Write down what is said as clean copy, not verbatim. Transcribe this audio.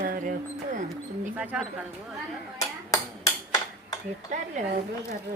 ఇస్తారులే.